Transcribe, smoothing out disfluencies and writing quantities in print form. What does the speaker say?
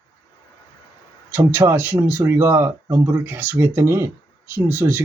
점차 신음소리가 염불을 계속했더니 신음소리가.